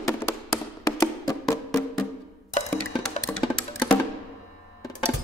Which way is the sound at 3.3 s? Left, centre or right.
Centre.